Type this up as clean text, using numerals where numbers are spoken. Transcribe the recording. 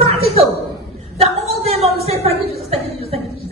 Practical. That all day long you say, thank you, Jesus, thank you, Jesus, thank you, Jesus.